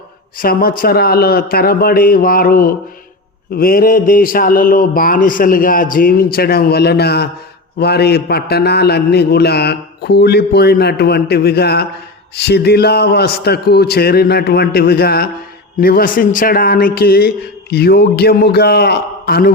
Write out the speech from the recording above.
సంవత్సరాల తరబడి వారు వేరే దేశాలలో బానిసలుగా జీవించడం వలన వారి పట్టణాలన్నీ కూడా కూలిపోయినటువంటివిగా, శిథిలావస్థకు చేరినటువంటివిగా, నివసించడానికి యోగ్యముగా.